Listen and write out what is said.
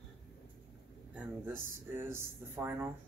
And this is the final